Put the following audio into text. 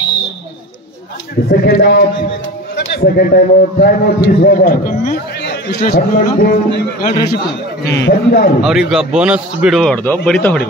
The second half, second time out, time out is over. 11-16. ಅವ್ರಿಗೆ bonus ಬಿಡಬಾರ್ದು, ಬರಿತಾ ಹೊಡಿಬೇಕು.